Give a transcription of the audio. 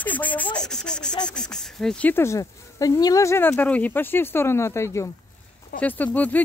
Ты боевой, еще. Рычит уже. Да не ложи на дороге, пошли в сторону отойдем. Сейчас тут будут люди.